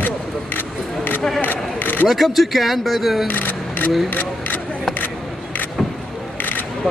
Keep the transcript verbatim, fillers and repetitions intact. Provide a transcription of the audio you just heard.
Welcome to Cannes, by the way.